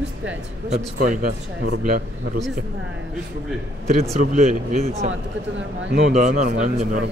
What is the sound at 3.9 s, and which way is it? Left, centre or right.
Speech, right.